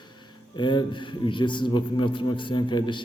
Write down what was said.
Eğer ücretsiz bakım yaptırmak isteyen kardeşler